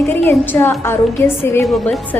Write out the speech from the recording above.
यांच्या आरोग्य सेवेबाबत.